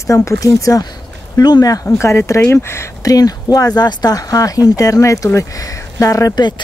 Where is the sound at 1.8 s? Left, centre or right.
Left.